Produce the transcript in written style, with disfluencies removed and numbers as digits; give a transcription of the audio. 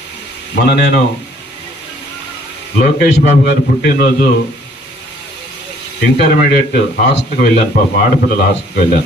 మొన్న నేను లోకేష్ బాబు గారి పుట్టినరోజు ఇంటర్మీడియట్ హాస్టల్కి వెళ్ళాను, పాపం ఆడపిల్లల హాస్టల్కి వెళ్ళాను.